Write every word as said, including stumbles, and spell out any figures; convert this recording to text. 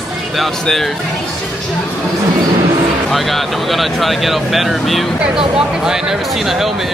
Downstairs. All right, guys, then we're gonna try to get a better view. I ain't never seen a helmet.